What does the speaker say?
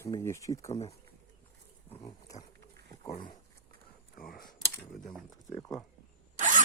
Ми є щітками. Ну, так, покажемо. Зараз заведемо мотоцикла.